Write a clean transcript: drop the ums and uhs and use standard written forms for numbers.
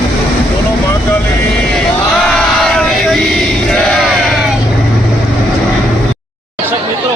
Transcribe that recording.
બોલો મહાકાલી. દર્શક મિત્રો.